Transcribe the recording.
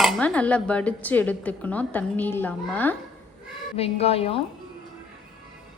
நல்லா வடித்து எடுத்துக்கணும், தண்ணி இல்லாமல். வெங்காயம்.